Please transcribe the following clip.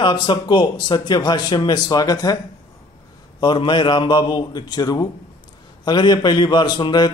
आप सबको सत्य भाष्यम में स्वागत है और मैं रामबाबू चेरुवु। अगर ये पहली बार सुन रहे।